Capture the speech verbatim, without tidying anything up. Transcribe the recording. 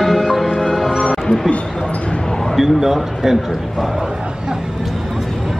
Repeat. Do not enter.